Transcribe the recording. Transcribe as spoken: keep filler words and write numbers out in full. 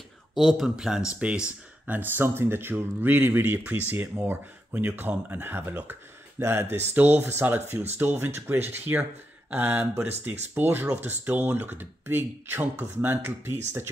Open plan space, and something that you'll really, really appreciate more when you come and have a look. Uh, the stove, solid fuel stove integrated here, um, but it's the exposure of the stone. Look at the big chunk of mantelpiece that